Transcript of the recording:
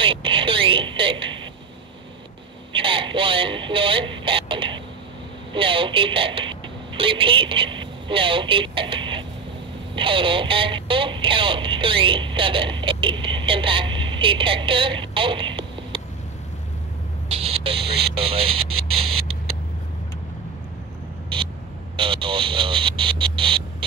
0.36. Track 1 northbound. No defects. Repeat, no defects. Total axle count 3, 7, 8. Impact detector out. 378. Northbound.